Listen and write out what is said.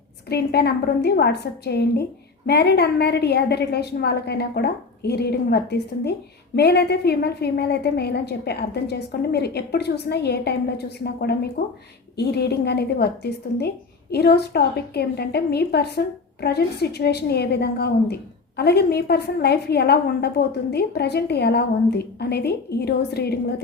Screen పై number ఉంది, WhatsApp చేయండి. Married, unmarried ఏ other relation వాళ్ళకైనా కూడా ఈ రీడింగ్ వర్తిస్తుంది. మేల్ అయితే ఫీమేల్, ఫీమేల్ అయితే మేల్ అని చెప్పి అర్థం చేసుకోండి. మీరు ఎప్పుడు చూసినా, ఏ టైంలో చూసినా కూడా మీకు ఈ రీడింగ్ అనేది వర్తిస్తుంది. ఈరోజు టాపిక్ ఏమిటంటే, మీ person present situation ఏ విధంగా ఉంది, అలాగే మీ పర్సన్ లైఫ్ ఎలా ఉండబోతుంది, ప్రజెంట్ ఎలా ఉంది అనేది ఈరోజు రీడింగ్లో.